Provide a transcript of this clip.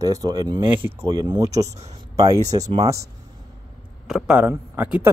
Esto en México y en muchos países más. Reparan, aquí también.